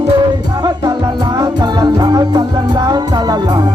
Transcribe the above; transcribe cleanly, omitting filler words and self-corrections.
Talala, talala, talala, talala.